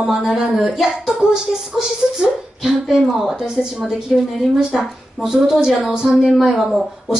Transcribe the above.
まならぬ、やっとこうして少しずつキャンペーンも私たちもできるようになりました。もうその当時3年前はもうお